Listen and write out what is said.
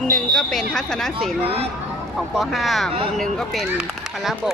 หนึ่งก็เป็นทัศนศิลป์ของป.5 มุมหนึ่งก็เป็นพละบ